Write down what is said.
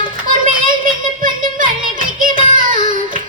ഓർമ്മയാൽ മിന്നും പൊന്നും വളകൾക്കിതാ.